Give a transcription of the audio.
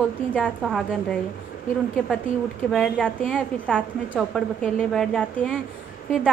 बोलती हैं जा सुहागन रहे। फिर उनके पति उठ के बैठ जाते हैं, फिर साथ में चौपड़ खेलने बैठ जाते हैं। फिर।